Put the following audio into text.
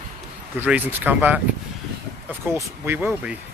Good reason to come back. Of course, we will be.